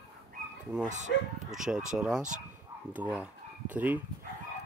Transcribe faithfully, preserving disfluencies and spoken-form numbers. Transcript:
У нас получается раз, два, три.